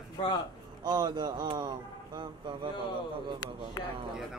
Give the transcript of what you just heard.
Bruh. Oh, the. Yeah.